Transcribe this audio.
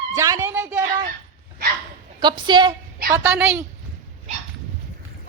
जाने नहीं दे रहा है कब से, पता नहीं.